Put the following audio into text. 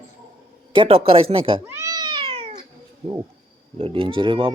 कॅटॉक करायचं नाही का? हो, लय डेंजर आहे बाबा.